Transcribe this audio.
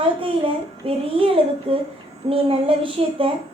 வாழ்க்கையில் பெரிய அளவுக்கு நீ நல்ல விஷயத்த.